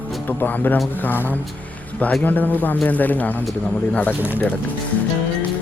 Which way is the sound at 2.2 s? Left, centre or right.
Left.